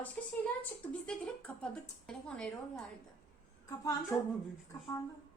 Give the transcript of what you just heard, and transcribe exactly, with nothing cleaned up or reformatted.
Başka şeyler çıktı. Biz de direkt kapadık. Telefon error verdi. Kapandı. Çok mu büyük? Kapandı.